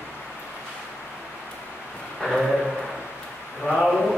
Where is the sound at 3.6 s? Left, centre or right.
Centre.